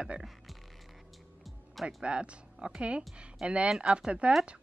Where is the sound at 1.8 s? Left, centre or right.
Right.